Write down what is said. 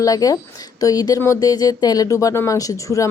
লাগে। তো ঈদের মধ্যে এই যে তেলে ডুবানো মাংস, ঝুরা।